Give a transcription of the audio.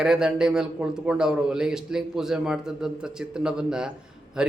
ಕೆರೆ ದಂಡೆ ಮೇಲೆ ಕುಳಿತುಕೊಂಡು ಅವರು ಇಷ್ಟಲಿಂಗ ಪೂಜೆ ಮಾಡ್ತಿದ್ದಂಥ ಚಿತ್ರಣವನ್ನು.